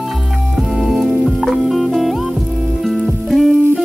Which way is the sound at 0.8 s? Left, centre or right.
Centre.